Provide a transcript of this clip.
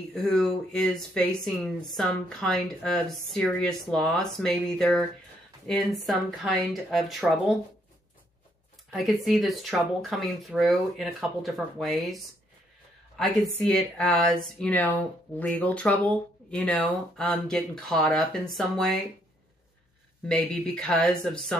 Who is facing some kind of serious loss. Maybe they're in some kind of trouble. I could see this trouble coming through in a couple different ways. I could see it as, you know, legal trouble, you know, getting caught up in some way. Maybe because of some